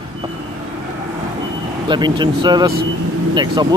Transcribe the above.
Leppington service. Next up.